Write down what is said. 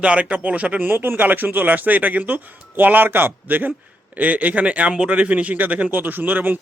আরেকটা পলো শার্টের নতুন কালেকশন চলে আসছে, এটা কিন্তু কলার কাপ। দেখেন এখানে এমব্রয়ডারি ফিনিশিংটা দেখেন কত সুন্দর এবং